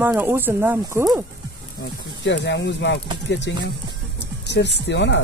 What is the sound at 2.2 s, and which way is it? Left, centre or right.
Speech, left.